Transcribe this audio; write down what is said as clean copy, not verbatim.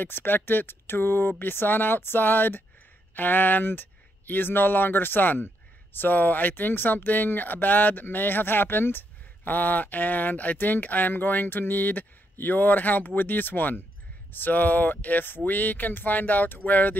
Expect it to be sun outside and is no longer sun. So I think something bad may have happened, and I think I am going to need your help with this one. So if we can find out where the